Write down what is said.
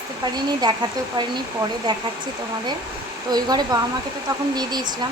পারিনি, দেখাতেও পারিনি, পরে দেখাচ্ছি তোমাদের। তো ওই ঘরে বাবা মাকে তো তখন দিয়ে দিয়েছিলাম।